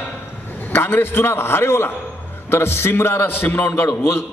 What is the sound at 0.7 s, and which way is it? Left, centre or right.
A man's voice, left.